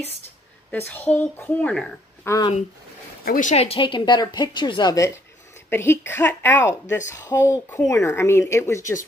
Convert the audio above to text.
This whole corner. I wish I had taken better pictures of it, but he cut out this whole corner. I mean, it was just